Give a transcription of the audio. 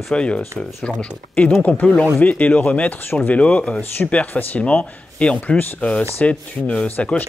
Feuilles, ce genre de choses. Et donc on peut l'enlever et le remettre sur le vélo super facilement. Et en plus, c'est une sacoche.